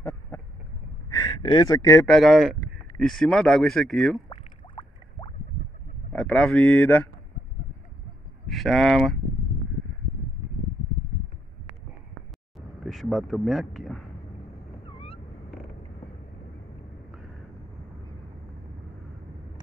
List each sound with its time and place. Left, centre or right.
0.3 s vehicle: centre
1.1 s speech: centre
4.3 s a sound: centre
6.1 s speech: centre
8.5 s speech: centre
12.8 s speech: centre